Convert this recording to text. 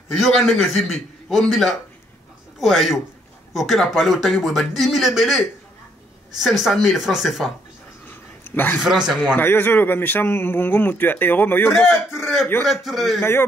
Yoka ndenge evimbi o mbila oyo ya yo, oke na palais, otangi boye ba 10 000 ebele, 500 000 francs CFA. Différence yango wana. Yo ozoloba méchant mbungu, moto ya euro. Prêtre, prêtre. Yo.